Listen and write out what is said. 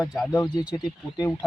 જાદવ જે છે તે પોતે ઉઠાવી.